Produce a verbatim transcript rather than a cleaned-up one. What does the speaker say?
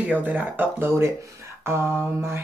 Video that I uploaded, um, my